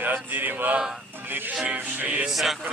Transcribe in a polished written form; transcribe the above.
Дерева, лишившиеся.